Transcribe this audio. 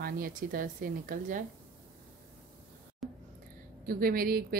पानी अच्छी तरह से निकल जाए, क्योंकि मेरी एक।